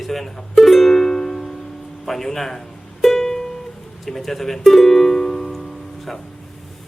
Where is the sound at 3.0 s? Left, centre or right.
Centre.